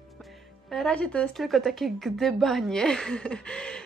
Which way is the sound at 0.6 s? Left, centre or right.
Centre.